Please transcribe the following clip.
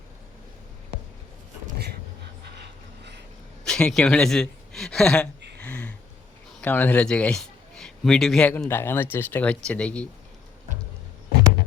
কে মেরেছে? কামড়া ধরেছে গাইস। মিঠুকে এখন ডাকানোর চেষ্টা করছে, দেখি।